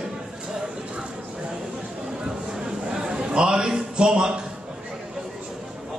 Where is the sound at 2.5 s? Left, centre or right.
Right.